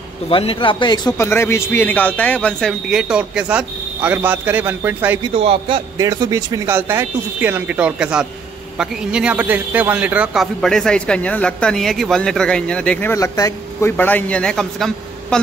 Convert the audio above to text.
तो 1 लीटर आपका 115 bhp ये निकालता है 178 टॉर्क के साथ। अगर बात करें 1.5 की तो वो आपका 150 bhp निकालता है 250 Nm के टॉर्क के साथ। बाकी इंजन यहाँ पर देख सकते हैं 1 लीटर का काफ़ी बड़े साइज का इंजन है, लगता नहीं है कि 1 लीटर का इंजन है, देखने पर लगता है कि कोई बड़ा इंजन है, कम से कम।